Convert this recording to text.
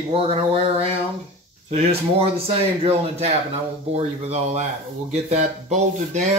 Working our way around. So just more of the same drilling and tapping. I won't bore you with all that. But we'll get that bolted down.